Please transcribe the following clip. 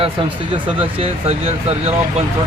संस्थेचे सदस्य सर्जेराव बनसोड.